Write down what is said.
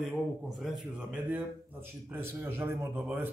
Ovu konferenciju za medije, znači pre svega želimo da obavestimo.